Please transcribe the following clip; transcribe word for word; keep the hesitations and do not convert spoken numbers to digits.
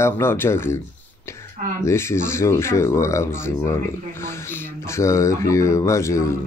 I'm not joking. This is the sort of shit what happens in London. So if you imagine.